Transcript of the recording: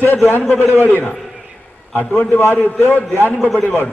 ధ్యానింపబడేవాడు ఈయన. అటువంటి వారితో ధ్యానింపబడేవాడు.